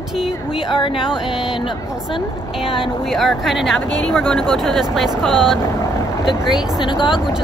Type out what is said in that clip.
We are now in Pilsen and we are kind of navigating. We're going to go to this place called the Great Synagogue, which